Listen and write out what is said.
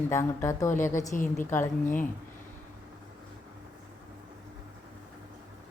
കേട്ടോ. തൊലിയൊക്കെ ചീന്തി കളഞ്ഞ്.